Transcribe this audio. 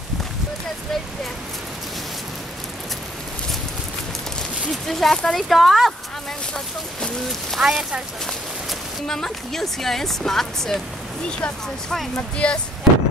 Das jetzt reden. Siehst du Scheiße nicht auf? Ah, mein hat schon gut. Ah, jetzt also. Immer Matthias hier, eins Matze. Ich glaub, das ist Matthias.